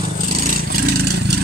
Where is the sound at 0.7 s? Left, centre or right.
Right.